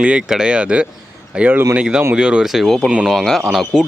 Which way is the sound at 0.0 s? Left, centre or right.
Centre.